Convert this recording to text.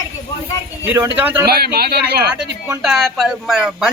ఈ 2 సంవత్సరాలు బట్టి నుంచి ఆయన ఆటో తిప్పుకుంటా.